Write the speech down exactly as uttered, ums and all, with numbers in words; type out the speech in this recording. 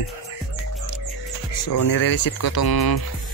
So nire-reset ko tong.